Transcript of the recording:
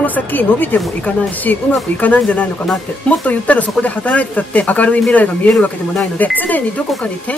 の先伸びてもいかないし、うまくいかないんじゃないのかなって。もっと言ったらそこで働いてたって明るい未来が見えるわけでもないので、常にどこかに転